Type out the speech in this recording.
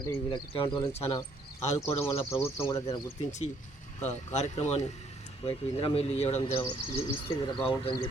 అంటే వీళ్ళకి ఇట్లాంటి వాళ్ళని చాలా ఆదుకోవడం వల్ల ప్రభుత్వం కూడా జర గుర్తించి ఒక కార్యక్రమాన్ని వీరికి ఇందిరమ్మ ఇల్లు ఇవ్వడం ఇస్తే జర బాగుంటుందని చెప్పి.